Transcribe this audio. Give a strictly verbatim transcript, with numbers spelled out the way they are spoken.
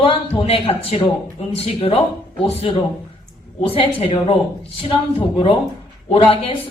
또한 돈의 가치로, 음식으로, 옷으로, 옷의 재료로, 실험 도구로, 오락의.